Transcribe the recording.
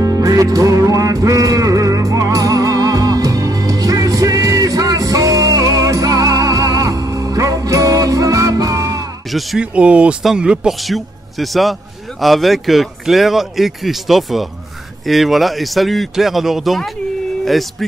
Mais trop loin de moi, je suis un soldat, comme d'autres là-bas. Je suis au stand Le Portiou, c'est ça, avec Claire et Christophe. Et voilà, et salut Claire, alors donc, explique.